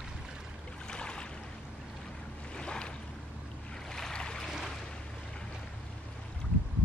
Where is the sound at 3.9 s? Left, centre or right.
Centre.